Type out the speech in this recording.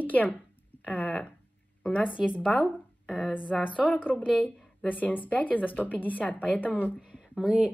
У нас есть балл за 40 рублей, за 75 и за 150, поэтому мы